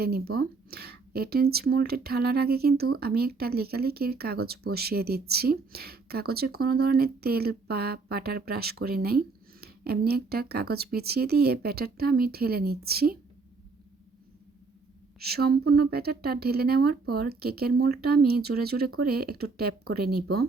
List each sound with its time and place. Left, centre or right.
0.0 s speech: right
15.2 s speech: right